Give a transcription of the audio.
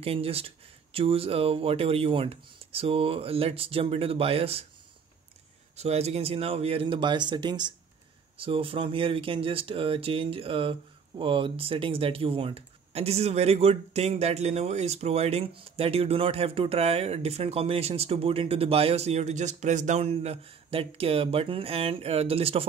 You can just choose whatever you want. So let's jump into the BIOS. So as you can see, now we are in the BIOS settings. So from here we can just change settings that you want. And this is a very good thing that Lenovo is providing, that you do not have to try different combinations to boot into the BIOS. You have to just press down that button and the list of